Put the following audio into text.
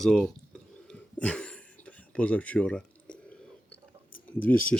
Позавчора. 200.